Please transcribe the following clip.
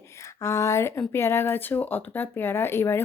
আর পেয়ারা গাছেও অতটা পেয়ারা এবারে।